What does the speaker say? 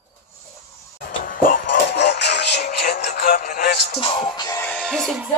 C'est bizarre.